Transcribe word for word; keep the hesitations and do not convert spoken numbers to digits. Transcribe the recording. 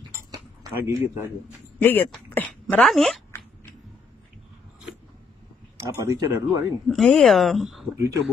Ah, gigit saja. Gigit. Eh, berani ya? Apa rica dari luar ini? Iya. Rica.